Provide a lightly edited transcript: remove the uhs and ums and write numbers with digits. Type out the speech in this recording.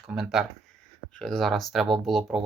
Коментар, що зараз треба було проводити.